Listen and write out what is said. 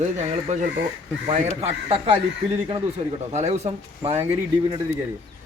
ഞങ്ങളിപ്പോൾ ചിലപ്പോൾ ഭയങ്കര കട്ട കലിപ്പിലിരിക്കണ ദിവസമായിരിക്കും കേട്ടോ. തലേ ദിവസം ഭയങ്കര ഇടി വീണിട്ടിരിക്കുകയായിരിക്കും.